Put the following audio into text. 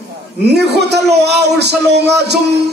Nikho talo a ulsa longa jum.